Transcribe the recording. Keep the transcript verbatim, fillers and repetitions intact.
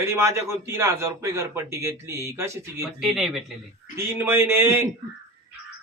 त्यांनी माझ्याकडून तीन हजार रुपये घरपट्टी घेतली. कशाची घेतली? पट्टी नाही भेटलेली. तीन महिने.